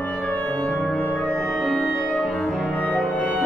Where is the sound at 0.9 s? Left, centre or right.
Left.